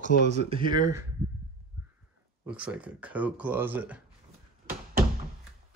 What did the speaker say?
Closet here. Looks like a coat closet.